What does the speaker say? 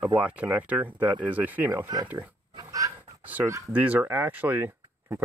a black connector that is a female connector. So these are actually completely